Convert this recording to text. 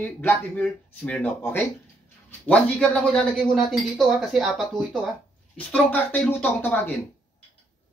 Vladimir Smirnoff, okay? One jigger lang ho ilalagay ho natin dito ha, kasi apat ho ito ha. Strong cocktail ho ito kung tawagin.